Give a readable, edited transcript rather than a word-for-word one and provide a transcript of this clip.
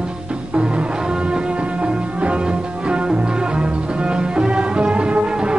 (no speech)